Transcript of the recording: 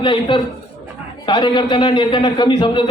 इतर कार्यकर्त्यांना, नेत्यांना कमी समजत.